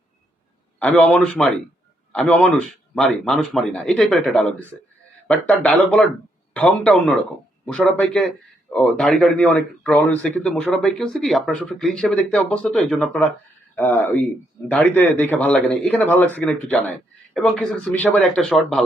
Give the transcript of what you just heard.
আমি অমানুষ মারি, আমি অমানুষ মারি, মানুষ মারি না, এই টাইপের একটা ডায়লগ দিছে। বাট তার ডায়লগ বলার ঢংটা অন্যরকম। মোশাররফ ভাইকে দাড়ি টাড়ি নিয়ে অনেক ট্রল হয়েছে, কিন্তু মোশাররফ ভাইকে হচ্ছে কি আপনার সবসময় ক্লিন শেপে দেখতে অভ্যস্ত, তো এই জন্য আপনারা ওই দাড়িতে দেখে ভালো লাগে না, এখানে ভালো লাগছে কিনা একটু জানায়। এবং কিছু কিছু মিশাবের একটা শর্ট ভালো।